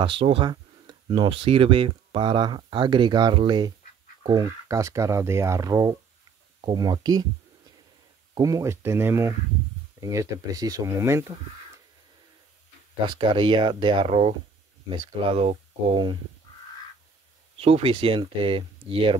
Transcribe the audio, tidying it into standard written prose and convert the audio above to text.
La soja nos sirve para agregarle con cáscara de arroz, como aquí, como tenemos en este preciso momento, cascarilla de arroz mezclado con suficiente hierba.